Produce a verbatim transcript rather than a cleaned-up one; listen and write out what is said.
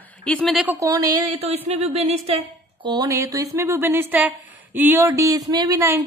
इसमें देखो कोण ए तो इसमें भी उभयनिष्ठ है, कोण ए तो इसमें भी उभयनिष्ठ है, ई और डी इसमें भी नाइन्टी।